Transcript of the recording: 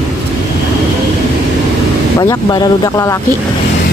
Banyak bararudak lalaki.